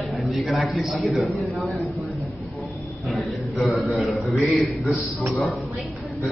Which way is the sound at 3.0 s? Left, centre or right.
Centre.